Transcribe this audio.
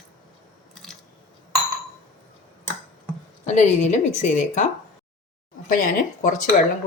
നല്ല രീതിയിൽ മിക്സ് ചെയ്തേക്കാം. അപ്പോൾ ഞാൻ കുറച്ച് വെള്ളം.